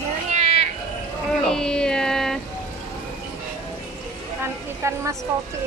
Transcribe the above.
Oh iya. Ikan mas kopi.